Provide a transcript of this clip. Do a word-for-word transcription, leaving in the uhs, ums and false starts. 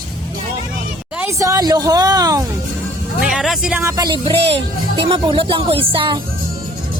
Guys, oh, luhong. May ara sila nga palibre. Ti mapulot lang ko isa.